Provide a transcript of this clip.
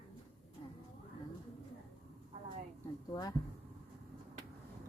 อะไร นั่นตัว